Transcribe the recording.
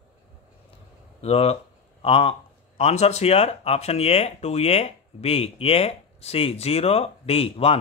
So answers here: option A 2A, B A, C 0, D 1.